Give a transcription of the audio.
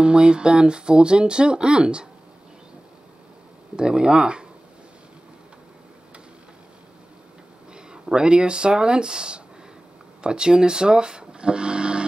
Waveband falls into, and there we are. Radio silence. If I tune this off.